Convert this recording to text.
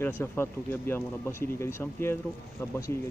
Grazie al fatto che abbiamo la Basilica di San Pietro, la Basilica